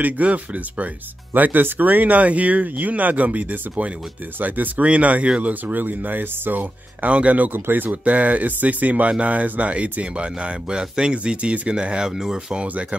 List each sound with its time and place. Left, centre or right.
0.0 s speech: right
7.5 s speech: right
8.0 s speech: right; by 12.5 s centre
12.5 s speech: right